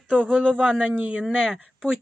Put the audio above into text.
То голова на ній не